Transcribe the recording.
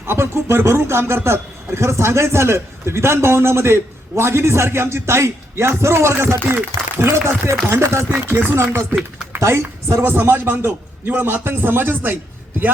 आपण खूप भरभरून काम करतात. आणि खरं सांगायचं झालं तर विधान भवनामध्ये वाघिणीसारखी आमची ताई या सर्व वर्गासाठी झगडत असते, भांडत असते, खेचून आणत असते. ताई, सर्व समाज बांधव, निवळ मातंग समाजच नाही तर या.